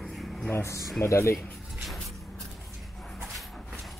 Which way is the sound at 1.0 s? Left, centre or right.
Left.